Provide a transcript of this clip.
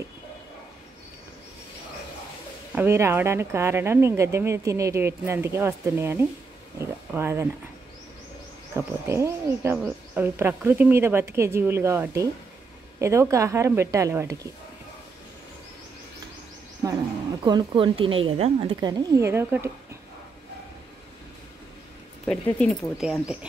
అవి రావడానికి కారణం నేను గద్దె మీద తినేటి పెట్టినందుకే వస్తున్నాయని ఇక వాదన. కాకపోతే ఇక అవి ప్రకృతి మీద బతికే జీవులు కాబట్టి ఏదో ఒక ఆహారం పెట్టాలి వాటికి. మనం కొనుక్కొని తినే కదా, అందుకని ఏదో ఒకటి పెడితే తినిపోతాయి అంతే.